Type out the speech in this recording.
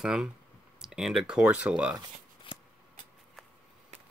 And a Corsola.